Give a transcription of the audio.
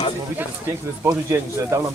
Niesamowite, to jest piękny, to jest Boży dzień, że dał nam.